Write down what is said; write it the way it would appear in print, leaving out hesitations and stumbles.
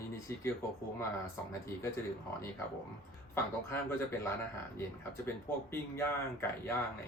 นิชิเกียวโกคุมา 2 นาทีก็จะถึงหอนี้ครับผม ฝั่งตรงข้ามก็จะเป็นร้านอาหารเย็นครับ จะเป็นพวกปิ้งย่างไก่ย่างอะไร